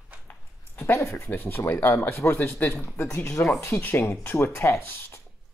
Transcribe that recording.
To benefit from this in some way. I suppose the teachers are not teaching to a test.